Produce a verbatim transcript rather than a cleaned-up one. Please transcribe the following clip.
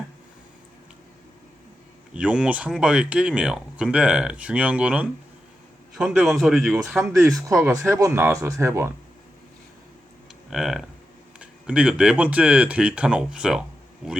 용호 상박의 게임이에요. 근데 중요한 거는 현대건설이 지금 삼 대 이 스코어가 세 번 나왔어. 세 번. 예. 근데 이거 네 번째 데이터는 없어요. 우리.